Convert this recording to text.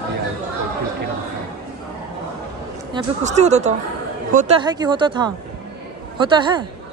यहाँ पे कुश्ती होता था, होता है कि होता था? होता है।